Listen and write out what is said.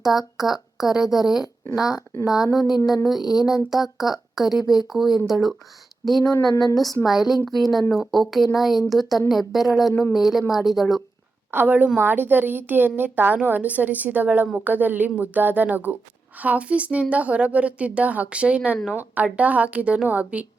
ಕರೆದರೆ ನಾನು ನಿನ್ನನ್ನು ಏನಂತ ಕರೀಬೇಕು ಎಂದಳು. ನೀನು ನನ್ನನ್ನು ಸ್ಮೈಲಿಂಗ್ ಕ್ವೀನ್ ಅನ್ನು, ಓಕೆನಾ ಎಂದು ತನ್ನ ಹೆಬ್ಬೆರಳನ್ನು ಮೇಲೆ ಮಾಡಿದಳು. ಅವಳು ಮಾಡಿದ ರೀತಿಯನ್ನೇ ತಾನೂ ಅನುಸರಿಸಿದವಳ ಮುಖದಲ್ಲಿ ಮುದ್ದಾದ ನಗು. ಆಫೀಸಿನಿಂದ ಹೊರಬರುತ್ತಿದ್ದ ಅಕ್ಷಯ್ ನನ್ನು ಅಡ್ಡ ಹಾಕಿದನು ಅಭಿ.